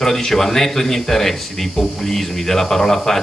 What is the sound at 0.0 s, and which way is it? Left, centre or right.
Speech, centre.